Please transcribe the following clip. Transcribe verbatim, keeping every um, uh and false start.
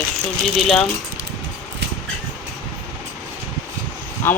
সুজি দিলাম।